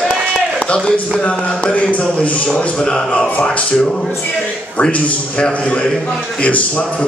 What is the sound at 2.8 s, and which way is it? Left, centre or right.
A man's voice, centre.